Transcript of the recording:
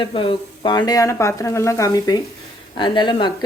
இப்போ பாண்டையான பாத்திரங்கள்லாம் காமிப்பேன். அதனால் மக்கள்.